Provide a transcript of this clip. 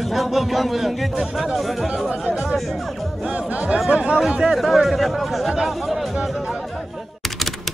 بل خاوند.